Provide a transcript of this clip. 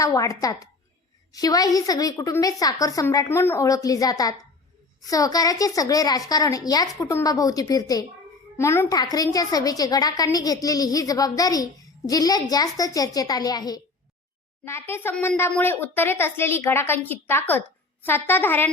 वाढतात. शिवाय ही सगळी कुटुंबे साखर सम्राट म्हणून ओळखली जातात. सहकाराचे सगळे राजकारण याच कुटुंबाभोवती फिरते. म्हणून ठाकरेंच्या सभेचे गडाखांनी घेतलेली ही जबाबदारी जिल्ह्यात जास्त चर्चेत आली आहे. नातेसंबंधामुळे उत्तरेत असलेली गडाखांची ताकद सत्ताधाऱ्यांना.